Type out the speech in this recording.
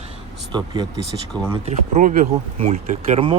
105 тисяч кілометрів пробігу, мультикермо.